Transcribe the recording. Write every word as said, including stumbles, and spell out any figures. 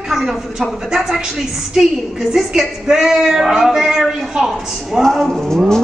Coming off the top of it. That's actually steam, because this gets very, Wow. very hot. Wow.